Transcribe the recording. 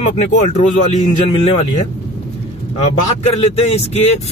अपने को अल्ट्रोज वाली इंजन मिलने वाली है। बात कर लेते हैं इसके।